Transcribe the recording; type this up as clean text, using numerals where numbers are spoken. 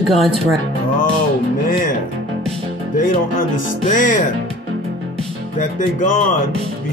God's wrath. Oh man, they don't understand that they gone.